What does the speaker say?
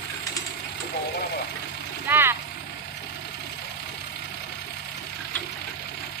จ้า